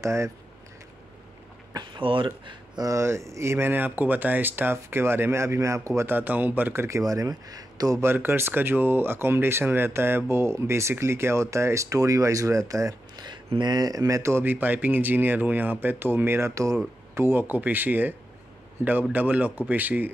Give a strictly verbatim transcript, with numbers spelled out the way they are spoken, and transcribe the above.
है। और ये मैंने आपको बताया स्टाफ के बारे में। अभी मैं आपको बताता हूँ वर्कर के बारे में। तो वर्कर्स का जो अकोमोडेशन रहता है वो बेसिकली क्या होता है, स्टोरी वाइज रहता है। मैं मैं तो अभी पाइपिंग इंजीनियर हूँ यहाँ पे, तो मेरा तो टू ऑक्यूपेशी है, डबल ऑक्यूपेशी।